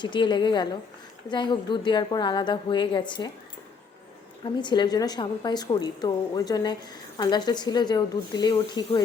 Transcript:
ছিটিয়ে লেগে গেল। যাই হোক, দুধ দেওয়ার পর আলাদা হয়ে গেছে। আমি ছেলের জন্য সাবুর পায়েস করি, তো ওই জন্যে আন্দাজটা ছিল যে ও দুধ দিলেই ও ঠিক হয়ে।